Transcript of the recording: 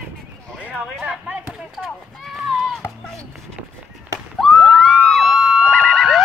Okay na, okay na. Balik sa peso.